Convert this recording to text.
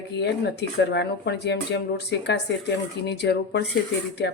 ઘી એડ નથી કરવાનું, પણ જેમ જેમ લોટ શેકાશે તેમ ઘીની જરૂર પડશે તે રીતે.